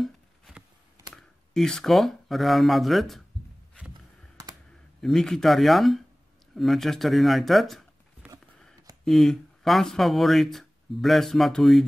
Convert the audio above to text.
Isco, Real Madryt. Mkhitaryan, Manchester United. I fans favorite Blaise Matuidi.